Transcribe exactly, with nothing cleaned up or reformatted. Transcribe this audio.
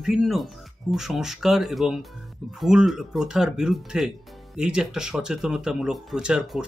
বিভিন্ন কুসংস্কার এবং ভুল প্রথার বিরুদ্ধে এই যে একটা সচেতনতামূলক প্রচার।